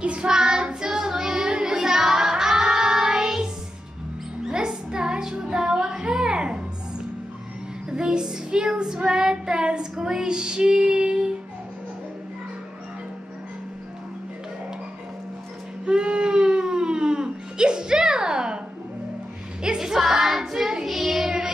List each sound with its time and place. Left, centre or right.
0.0 s child singing: right; by 3.4 s centre
4.5 s music: centre
7.9 s child singing: right
15.8 s baby cry: right
19.6 s child singing: centre